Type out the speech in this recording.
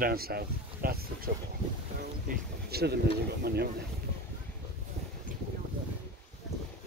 Down south, that's the trouble. These southerners have got money, haven't they?